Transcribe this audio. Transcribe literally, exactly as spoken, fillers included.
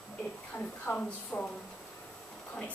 It kind of comes from chronic.